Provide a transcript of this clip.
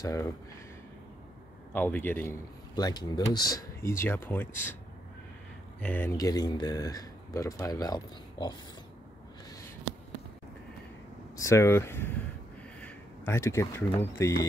So I'll be blanking those EGR points and getting the butterfly valve off. So I had to remove the